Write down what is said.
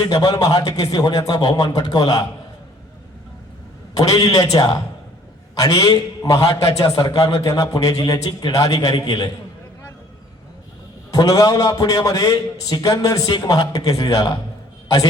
Double Maharashtra Kesari होण्याचा बहुमान पटकवला पुणे जिल्ह्याच्या आणि महाराष्ट्राच्या सरकारनं त्यांना पुणे जिल्ह्याची क्रीडाधिकारी केलंय. फुलगावला पुण्यामध्ये सिकंदर शेख महाराष्ट्र केसरी झाला. असे.